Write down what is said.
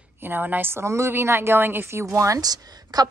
You know, a nice little movie night going if you want.